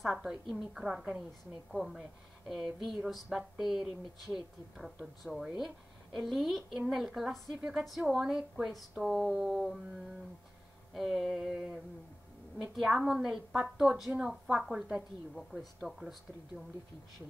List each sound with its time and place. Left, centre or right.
0.0 s a woman's voice: centre
10.9 s speech: centre
11.5 s a woman's voice: centre
12.7 s a woman's voice: centre